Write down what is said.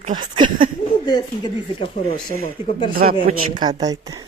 Будь ласка. Молодесенька, дивіться, яка хороша, во, тільки перше Два вирвала. пучка дайте.